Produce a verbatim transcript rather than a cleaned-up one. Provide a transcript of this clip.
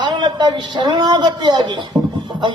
ಕಾರಣಕ್ಕಾಗಿ ಶರಣಾಗತಿಯಾಗಿ.